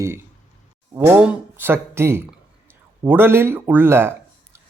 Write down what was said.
ஓம் சக்தி. உடலில் உள்ள.